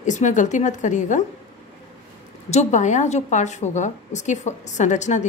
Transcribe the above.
इसमें गलती मत करिएगा। जो बायां जो पार्श्व होगा उसकी संरचना।